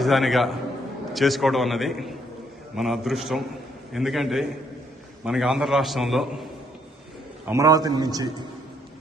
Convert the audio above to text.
రాజధానిగా చేసుకోవడం అన్నది మన అదృష్టం. ఎందుకంటే మనకి ఆంధ్ర రాష్ట్రంలో అమరావతిని మించి.